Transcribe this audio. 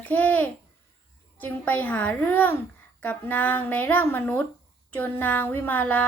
เข้ จึงไปหาเรื่องกับนางในร่างมนุษย์ จนนางวิมาลา